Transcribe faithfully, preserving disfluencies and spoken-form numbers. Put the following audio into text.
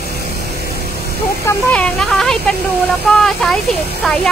ทุบกำแพงนะคะให้เป็นรูแล้วก็ใช้ฉีดสายยาง